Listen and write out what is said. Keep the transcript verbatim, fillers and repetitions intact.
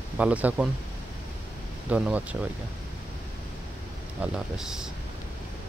ভালো থাকুন, ধন্যবাদ সবাইকে, আল্লাহ হাফেজ।